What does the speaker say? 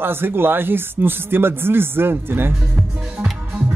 As regulagens no sistema deslizante, né?